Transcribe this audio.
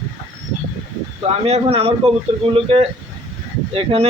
তো আমি এখন আমার কবুতরগুলোকে এখানে।